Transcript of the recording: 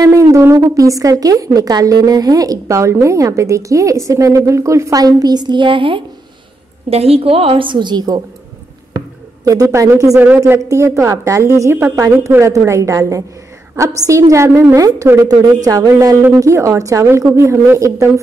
हमें इन दोनों को पीस करके निकाल लेना है एक बाउल में। यहाँ पे देखिए, इसे मैंने बिल्कुल फाइन पीस लिया है दही को और सूजी को। यदि पानी की ज़रूरत लगती है तो आप डाल लीजिए, पर पानी थोड़ा थोड़ा ही डालना है। अब सेम जार में मैं थोड़े थोड़े चावल डाल लूँगी और चावल को भी हमें एकदम